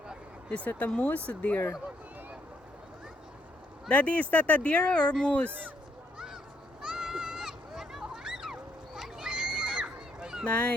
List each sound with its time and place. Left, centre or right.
0.5 s speech: left
3.8 s speech: left
6.1 s a sound: centre
10.4 s speech: left